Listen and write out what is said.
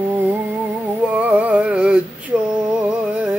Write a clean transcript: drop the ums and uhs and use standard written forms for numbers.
What a joy.